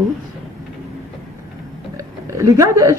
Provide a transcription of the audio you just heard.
اللي قاعدة.